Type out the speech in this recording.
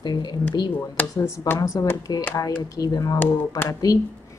En vivo. Entonces vamos a ver qué hay aquí de nuevo para ti.